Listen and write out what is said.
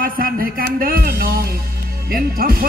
สั่นให้กันเด้อน้อง เห็นสองค